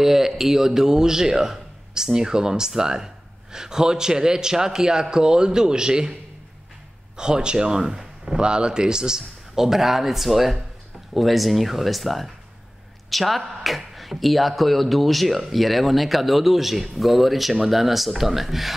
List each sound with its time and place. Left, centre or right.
0.0 s speech: centre
7.2 s speech: centre
8.4 s speech: right; by 18.8 s centre